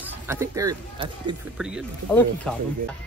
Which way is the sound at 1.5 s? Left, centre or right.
Centre.